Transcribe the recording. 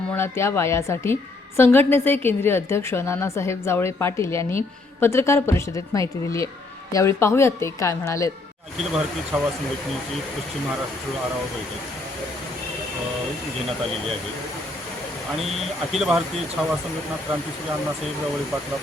राबवण्यात यावा यासाठी संघटनेचे केंद्रीय अध्यक्ष नानासाहेब जावळे पाटील यांनी पत्रकार परिषदेत माहिती दिली आहे. यावेळी पाहूयात ते काय म्हणाले. अखिल भारतीय छावा संघटनेची पश्चिम महाराष्ट्र आढावा बैठक घेण्यात आलेली आहे आणि अखिल भारतीय छावा संघटना क्रांतीसूर्य अण्णासाहेब जावळे पाटला.